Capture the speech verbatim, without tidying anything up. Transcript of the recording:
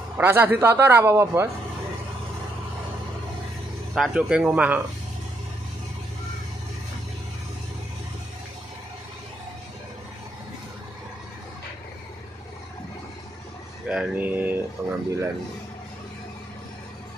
Rasa ditata ora apa-apa, Bos. Tak duke ngomah. Ya, ini pengambilan.